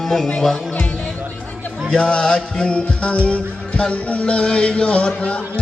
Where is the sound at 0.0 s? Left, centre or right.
Centre.